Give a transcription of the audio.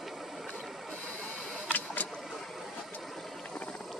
(no speech)